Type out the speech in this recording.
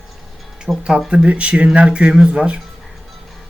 Çok tatlı bir Şirinler köyümüz var.